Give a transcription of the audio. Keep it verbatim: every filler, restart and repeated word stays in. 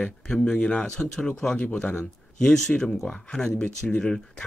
변명이나 선처를 구하기보다는 예수 이름과 하나님의 진리를